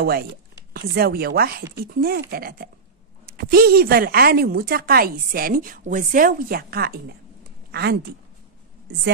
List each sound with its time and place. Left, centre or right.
0.7 s speech: right